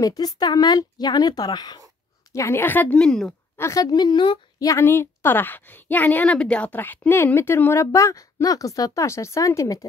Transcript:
تستعمل يعني طرح، يعني أخذ منه، أخذ منه يعني طرح، يعني أنا بدي أطرح 2 متر مربع ناقص 13 سنتيمتر.